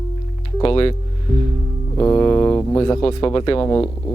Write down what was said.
Коли ми знаходилися з побратимами.